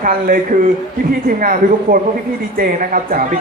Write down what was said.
คัญเลยคือพี่ๆทีมงานทุกๆคนพวกพี่ๆดีเจนะครับจาก Big